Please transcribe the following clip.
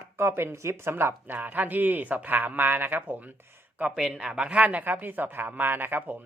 ก็เป็นคลิปสำหรับท่านที่สอบถามมานะครับผมก็เป็นบางท่านนะครับที่สอบถามมานะครับผม